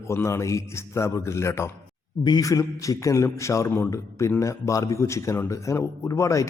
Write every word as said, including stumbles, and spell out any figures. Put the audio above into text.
ഒന്നാണ് ഈ Istanbul grill കേട്ടോ. ബീഫിലും ചിക്കനിലും ഷവർമ ഉണ്ട്, പിന്നെ ബാർബിക്യൂ ചിക്കനുണ്ട്, അങ്ങനെ ഒരുപാട്.